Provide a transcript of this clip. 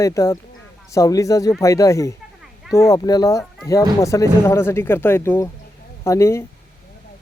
येतात. सावलीचा जो फायदा आहे तो आपल्याला ह्या मसाल्याच्या झाडासाठी करता येतो आणि.